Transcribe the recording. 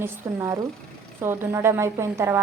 దున్నిస్తున్నారు. So దున్నడం అయిపోయిన తర్వాత.